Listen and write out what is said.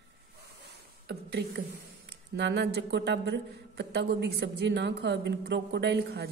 अब ट्रिक, नाना जको टाबर पत्ता गोभी की सब्जी ना खावे बिन क्रोकोडाइल खा।